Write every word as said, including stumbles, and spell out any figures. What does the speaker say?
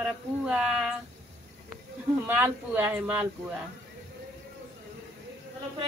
हमारा पुआ, मालपुआ है, मालपुआ।